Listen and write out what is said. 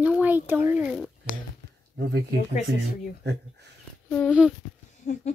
No, I don't. Yeah. No vacation No Christmas for you.